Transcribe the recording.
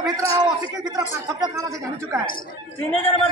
ଭିତରେ ଆଉ ଅଶିକ୍ଷିତ ଭିତରେ ପାର୍ଥକ୍ୟ କାଣା ଅଛି ଜାଣିଛୁ କାଁ? ତୁଇ ନାଇଁ ଜାନବାର।